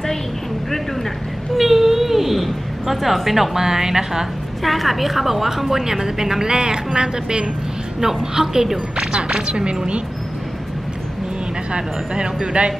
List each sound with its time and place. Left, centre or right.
1.6 s baby cry: centre
2.3 s a woman's voice: centre
4.6 s a woman's voice: centre; by 8.6 s right
9.3 s speech: right
11.7 s speech: right